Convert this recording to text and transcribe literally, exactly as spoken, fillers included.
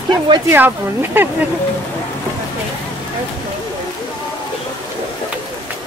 Kim, what happened?